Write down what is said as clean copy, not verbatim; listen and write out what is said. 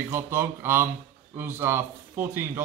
Hot dog. It was $14.